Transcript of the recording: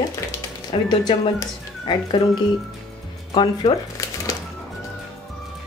अभी 2 चम्मच ऐड करूँगी कॉर्नफ्लोर।